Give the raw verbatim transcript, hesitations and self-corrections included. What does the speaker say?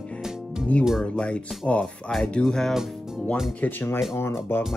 Neewer lights off. I do have one kitchen light on above my